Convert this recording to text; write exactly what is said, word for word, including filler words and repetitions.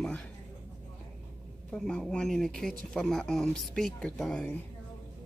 My, for my one in the kitchen for my um speaker thing.